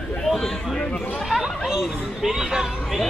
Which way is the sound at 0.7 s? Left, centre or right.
Centre.